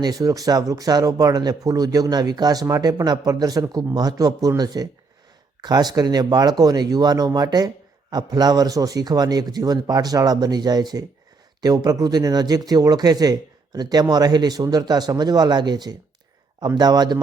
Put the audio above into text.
સુરક્ષા, વૃક્ષારોપણ અને ફૂલ ઉદ્યોગના વિકાસ માટે પણ આ પ્રદર્શન ખૂબ મહત્ત્વપૂર્ણ છે. ખાસ કરીને બાળકો અને યુવાનો માટે આ ફ્લાવર શો શીખવાની એક જીવંત પાઠશાળા બની જાય છે. તેઓ પ્રકૃતિને નજીકથી ઓળખે છે અને તેમાં રહેલી સુંદરતા સમજવા લાગે છે. અમદાવાદમાં.